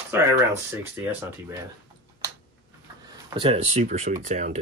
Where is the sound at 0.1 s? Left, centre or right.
Centre.